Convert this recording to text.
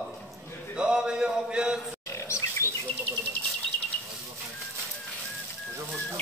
Davi afiyet.